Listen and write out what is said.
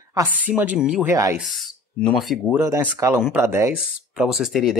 Acima de R$ 1.000 numa figura da escala 1 para 10, para vocês terem ideia.